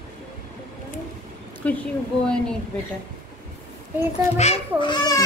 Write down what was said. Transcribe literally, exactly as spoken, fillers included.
Khushi, you go and eat, beta. हे तर मला phone.